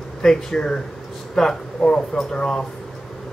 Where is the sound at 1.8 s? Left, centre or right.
Left.